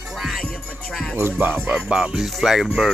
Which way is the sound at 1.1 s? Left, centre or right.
Right.